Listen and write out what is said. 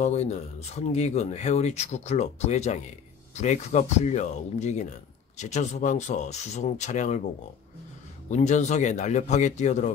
하고 있는 손기근 회오리 축구클럽 부회장이 브레이크가 풀려 움직이는 제천소방서 수송 차량을 보고 운전석에 날렵하게 뛰어들어.